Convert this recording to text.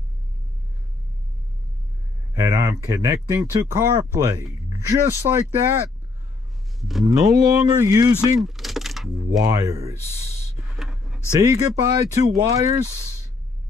And I'm connecting to CarPlay just like that. No longer using wires. Say goodbye to wires.